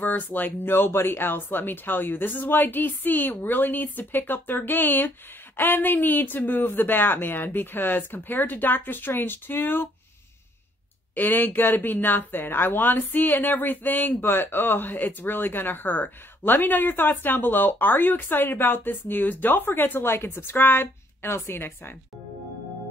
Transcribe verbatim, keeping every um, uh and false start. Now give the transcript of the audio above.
Like nobody else, let me tell you. This is why D C really needs to pick up their game, and they need to move the Batman, because compared to Doctor Strange two, it ain't gonna be nothing. I wanna see it and everything, but oh, it's really gonna hurt. Let me know your thoughts down below. Are you excited about this news? Don't forget to like and subscribe, and I'll see you next time.